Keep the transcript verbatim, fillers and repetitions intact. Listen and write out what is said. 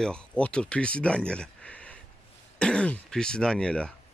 Yox, otur, pirsidan elə. Pirsidan elə.